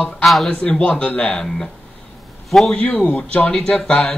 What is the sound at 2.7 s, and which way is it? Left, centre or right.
Speech, left.